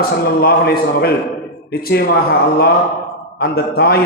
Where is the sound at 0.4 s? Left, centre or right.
Left.